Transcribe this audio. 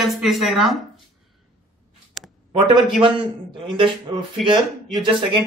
Space diagram. Whatever given in the figure, you just again